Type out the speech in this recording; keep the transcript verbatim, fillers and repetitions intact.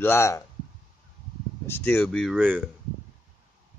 Lie and still be real.